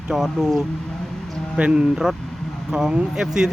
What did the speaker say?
จอดดู เป็นรถ ของ FC.